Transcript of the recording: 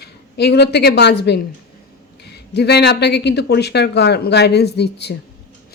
এগুলোর থেকে বাঁচবেন। ডিভাইন আপনাকে কিন্তু পরিষ্কার গাইডেন্স দিচ্ছে।